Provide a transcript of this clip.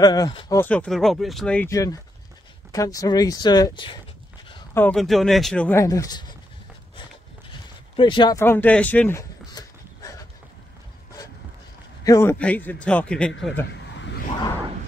Also for the Royal British Legion, cancer research, organ donation awareness, British Heart Foundation. Who repeats and talking it clever.